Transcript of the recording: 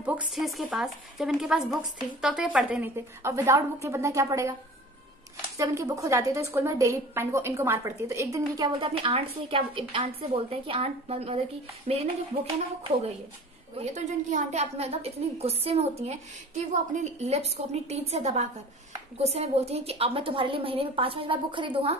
Books थी इसके पास, जब इनके पास बुक्स थी तो ये पढ़ते नहीं थे, और विदाउट बुक के बंदा क्या पढ़ेगा। जब इनकी बुक हो जाती है तो स्कूल में डेली इनको मार पड़ती है। तो एक दिन ये क्या बोलते हैं अपनी आंट से बोलते हैं कि आंट मतलब कि मेरी ना जो बुक है ना वो खो गई है। ये तो जो इनकी आंट है मतलब इतनी गुस्से में होती हैं कि वो अपने लिप्स को अपनी टीथ से दबाकर गुस्से में बोलती हैं कि अब मैं तुम्हारे लिए महीने में 5-5 बार बुक खरीदूँ। हाँ।